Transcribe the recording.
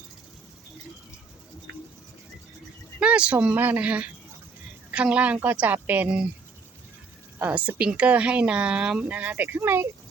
น่าชมมากนะคะ ข้างล่างก็จะเป็นสปริงเกอร์ให้น้ำนะคะ แต่ข้างใน